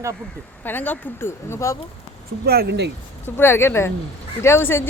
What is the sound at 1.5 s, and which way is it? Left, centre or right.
Speech, left.